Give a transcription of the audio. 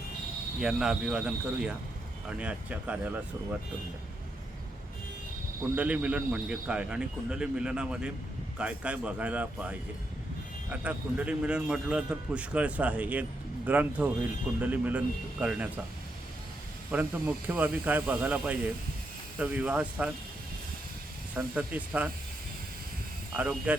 यांना अभिवादन करूया आणि आजच्या कार्याला सुरुवात करूया. कुंडली मिलन म्हणजे काय आणि कुंडली मिलनामध्ये काय काय बघायला पाहिजे? आता कुंडली मिलन म्हटलं तर पुष्कळसं आहे, एक ग्रंथ होईल कुंडली मिलन करण्याचा. परंतु मुख्य बाबी काय बघायला पाहिजे तर विवाहस्थान, संततीस्थान, आरोग्य.